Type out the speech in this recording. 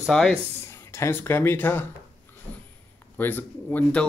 Size 10 square meter with window.